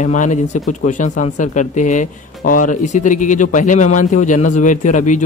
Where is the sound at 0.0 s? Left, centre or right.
Left.